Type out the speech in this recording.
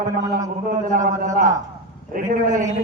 మండలం గుంటూరు జిల్లా వద్ద 2008.